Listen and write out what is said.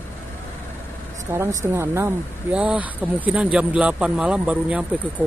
Sekarang 5:30, ya kemungkinan jam 8 malam baru nyampe ke